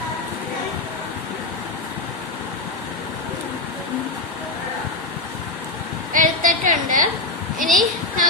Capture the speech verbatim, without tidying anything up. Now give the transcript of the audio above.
എടുത്തിട്ടുണ്ട്. ഇനി.